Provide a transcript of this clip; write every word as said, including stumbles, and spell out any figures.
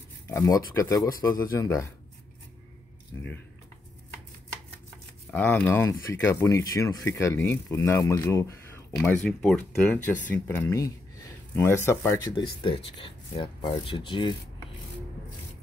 A moto fica até gostosa de andar. Entendeu? Ah, não, não fica bonitinho, não fica limpo. Não, mas o, o mais importante, assim, pra mim, não é essa parte da estética. É a parte de...